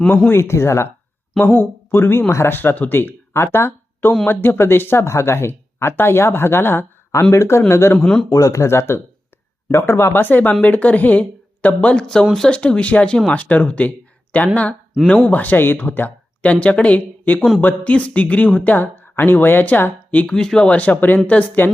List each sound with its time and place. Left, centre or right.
0.3 s speech: left
7.9 s speech: centre
8.3 s speech: left; by 12.0 s centre
12.2 s speech: centre
12.5 s speech: centre